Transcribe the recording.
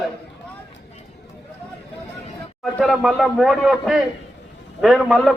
మధ్యలో మళ్ళా మోడీ వచ్చి నేను మళ్ళా.